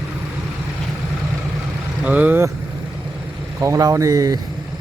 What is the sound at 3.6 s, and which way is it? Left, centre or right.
Speech, right.